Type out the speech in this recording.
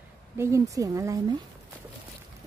ได้ยินเสียงอะไรไหม?